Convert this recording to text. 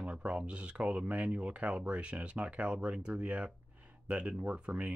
Similar problems. This is called a manual calibration. It's not calibrating through the app. That didn't work for me.